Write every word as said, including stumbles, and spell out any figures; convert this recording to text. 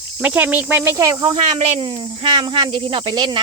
ไม่ใช่มีไม่ไม่ใช่เขาห้ามเล่น ห้ามห้ามยายพินออกไปเล่นนะ